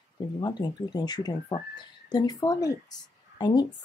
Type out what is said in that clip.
21, 22, 23, 24. 24 legs. I need